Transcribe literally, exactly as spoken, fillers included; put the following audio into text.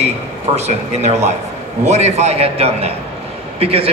Person in their life. What if I had done that? Because